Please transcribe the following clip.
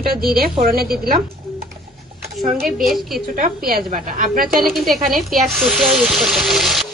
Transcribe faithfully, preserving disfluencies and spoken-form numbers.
জিরে ফোড়নে দিয়ে দিলাম, সঙ্গে বেশ কিছুটা পেঁয়াজ বাটা। আপনারা চাইলে কিন্তু এখানে পেঁয়াজ কুচিও ইউজ করতে পারেন।